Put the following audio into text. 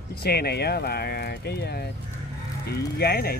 Chiếc xe này á, là cái chị gái này.